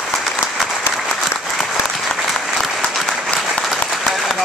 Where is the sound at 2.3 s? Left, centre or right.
Centre.